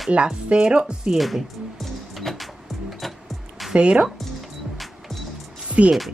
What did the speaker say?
La 07. 0, 7.